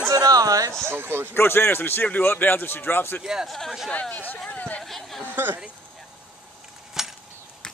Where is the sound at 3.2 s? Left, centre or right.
Centre.